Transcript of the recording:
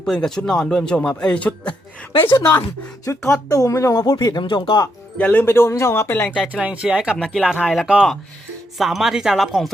ปืนกับชุดนอนด้วยคุณผู้ชมครับเอ้ยชุด ไม่ใช่ชุดนอน ชุด costume คุณผู้ชมมาพูดผิดนะคุณผู้ชมก็อย่าลืมไปดูคุณผู้ชมครับเป็นแรงใจแรงเชียร์ให้กับนักกีฬาไทยแล้วก็ สามารถที่จะรับของ